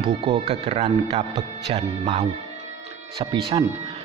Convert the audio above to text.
Buka kekeran kabegjan mau. Sepisan.